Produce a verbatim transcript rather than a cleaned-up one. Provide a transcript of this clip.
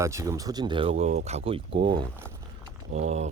지금 소진되어 가고 있고, 어.